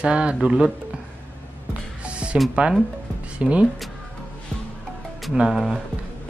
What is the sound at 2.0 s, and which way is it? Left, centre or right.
Music, right.